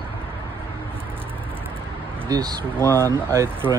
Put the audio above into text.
This one I